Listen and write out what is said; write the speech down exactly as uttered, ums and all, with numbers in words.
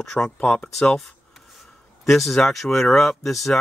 Trunk pop itself. This is actuator up. This is